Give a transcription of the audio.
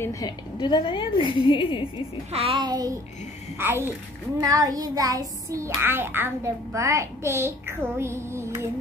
Do that again. Hi. Now you guys see I am the birthday queen.